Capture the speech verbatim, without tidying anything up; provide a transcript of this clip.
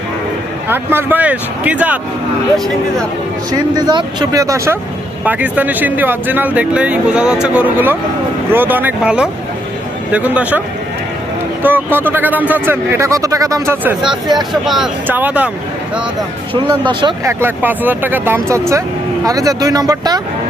আট মাস বয়স। কি জাত? সিন্ধি জাত। সুপ্রিয় দর্শক, পাকিস্তানি সিন্ধি অরিজিনাল, দেখলেই বোঝা যাচ্ছে গরুগুলো গ্রোথ অনেক ভালো। দেখুন দর্শক, তো কত টাকা দাম চাচ্ছেন? এটা কত টাকা দাম চাচ্ছেন? একশো পাঁচ। চাওয়া দাম। শুনলেন দর্শক, এক লাখ পাঁচ হাজার টাকা দাম চাচ্ছে। আর এই যে দুই নম্বরটা?